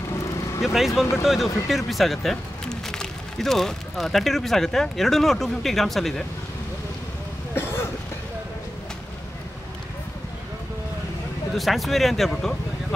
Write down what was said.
ಇದು ಪ್ರೈಸ್ ಬಂದ್ಬಿಟ್ಟು ಇದು 50 ರುಪೀಸ್ ಆಗುತ್ತೆ, ಇದು 30 ರುಪೀಸ್ ಆಗುತ್ತೆ. ಎರಡೂ 250 ಗ್ರಾಮ್ಸಲ್ಲಿದೆ. ಇದು ಸ್ಯಾನ್ಸ್ವೇರಿಯಾ ಅಂತ ಹೇಳ್ಬಿಟ್ಟು.